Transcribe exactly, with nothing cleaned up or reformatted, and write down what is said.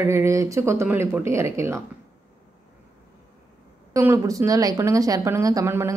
Ready ஆயிடுச்சு. கொத்தமல்லி போட்டு இறக்கிடலாம். உங்களுக்கு பிடிச்சிருந்தா லைக் பண்ணுங்கள், ஷேர் பண்ணுங்கள், கமெண்ட் பண்ணுங்கள்.